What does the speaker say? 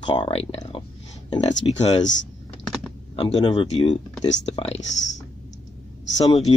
Car right now, and that's because I'm going to review this device. Some of you